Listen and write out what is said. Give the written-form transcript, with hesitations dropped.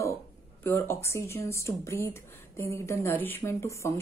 Pure oxygens to breathe, they need the nourishment to function.